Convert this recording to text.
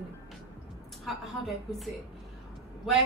How do I put it? Work.